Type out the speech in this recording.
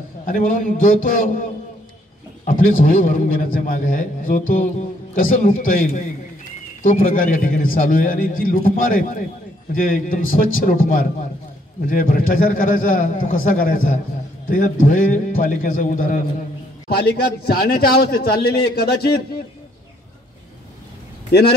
आणि म्हणून जो तो आपली झोळी भरून घेण्याच्या मागे आहे, जो तो कसं लुटता येईल तो प्रकार या ठिकाणी चालू आहे. आणि जी लुटमार आहे म्हणजे एकदम स्वच्छ लुटमार, म्हणजे भ्रष्टाचार करायचा तो कसा करायचा, तर या धुळे पालिकेचं उदाहरण. पालिका जाण्याच्या अवस्थेत चाललेली आहे. कदाचित येणाऱ्या.